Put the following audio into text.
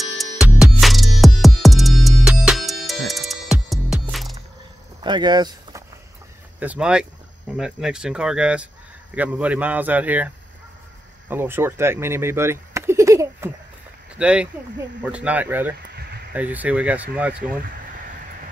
Hi guys, it's Mike. I'm at Next Gen Car Guys. I got my buddy Miles out here, a little short stack mini me buddy. Today, or tonight rather, as you see, we got some lights going.